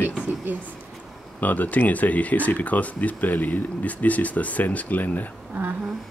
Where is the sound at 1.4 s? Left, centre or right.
Left.